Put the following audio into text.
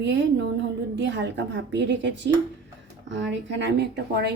নুন হলুদ দিয়ে হালকা ভাপিয়ে রেখেছি। আর এখানে আমি একটা কড়াই।